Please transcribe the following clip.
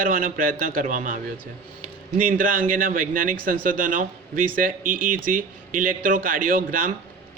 કરવાનો પ્રયત્ન કરવામાં આવ્યો છે. નિંદ્રા અંગેના વૈજ્ઞાનિક સંશોધનો વિશે EEG, electrocardiogram.